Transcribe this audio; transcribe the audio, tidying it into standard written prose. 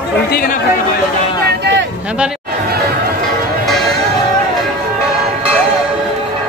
ଉଲ୍ଟି କେନା photo ହେନ୍ତା।